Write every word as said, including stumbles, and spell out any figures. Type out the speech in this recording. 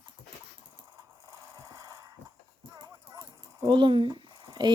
Oğlum.